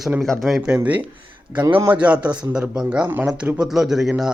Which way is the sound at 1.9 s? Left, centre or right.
Centre.